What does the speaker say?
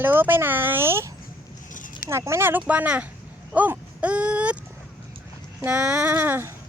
รู้ไปไหน หนักไหมเนี่ยลูกบอลน่ะ อุ้มอืด นะ